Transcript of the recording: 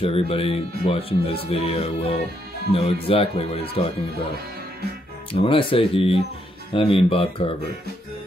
Everybody watching this video will know exactly what he's talking about. And when I say he, I mean Bob Carver.